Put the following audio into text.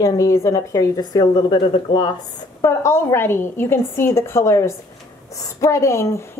In these, and up here you just see a little bit of the gloss. But already you can see the colors spreading.